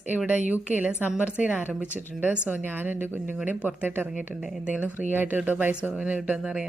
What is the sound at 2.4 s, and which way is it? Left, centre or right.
A woman's voice, right.